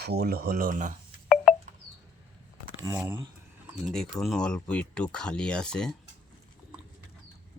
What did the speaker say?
ফুল হলো না। মোম দেখুন অল্প একটু খালি আছে।